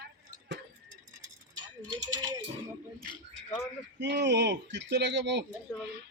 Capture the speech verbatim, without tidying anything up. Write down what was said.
हो, किती लगे भाऊ?